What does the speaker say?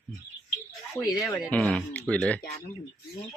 คุยได้บ่เนี่ย คุยเลย จานน้ำหุ่น